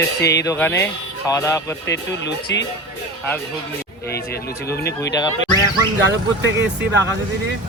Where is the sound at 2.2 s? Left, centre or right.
Left.